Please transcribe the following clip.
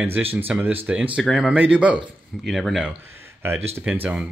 Transition some of this to Instagram. I may do both. You never know. It just depends on